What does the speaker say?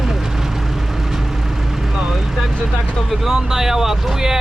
No i także tak to wygląda, ja ładuję.